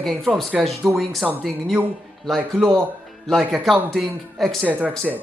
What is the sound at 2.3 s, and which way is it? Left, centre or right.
Speech, centre.